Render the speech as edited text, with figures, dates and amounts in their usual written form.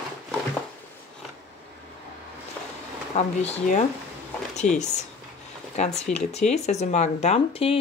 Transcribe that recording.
Haben wir hier Tees. Ganz viele Tees, also Magen-Darm-Tee.